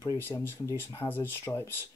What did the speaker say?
Previously, I'm just going to do some hazard stripes.